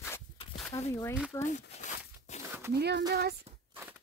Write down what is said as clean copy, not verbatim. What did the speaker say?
Papi, where are you going? Emilia, ¿dónde vas?